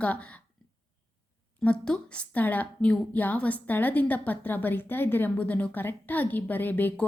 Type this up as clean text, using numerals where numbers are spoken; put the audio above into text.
ಮತ್ತು ಸ್ಥಳ, ನೀವು ಯಾವ ಸ್ಥಳದಿಂದ ಪತ್ರ ಬರೀತಾ ಇದ್ದೀರಿ ಎಂಬುದನ್ನು ಕರೆಕ್ಟಾಗಿ ಬರೆಯಬೇಕು.